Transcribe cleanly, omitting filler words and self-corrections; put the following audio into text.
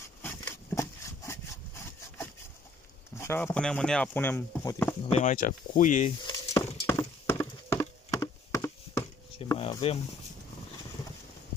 Așa, punem în ea, punem, uite, avem aici cuie. Ce mai avem?